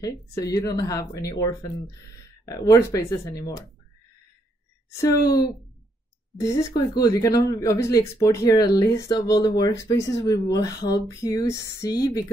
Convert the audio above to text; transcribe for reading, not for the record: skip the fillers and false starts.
Okay, so you don't have any orphan workspaces anymore. So this is quite cool. You can obviously export here a list of all the workspaces. We will help you see, because